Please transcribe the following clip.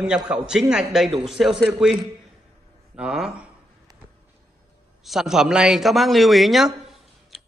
Nhập khẩu chính ngạch đầy đủ COCQ. Đó. Sản phẩm này các bác lưu ý nhé.